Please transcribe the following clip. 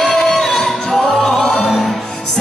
Joy.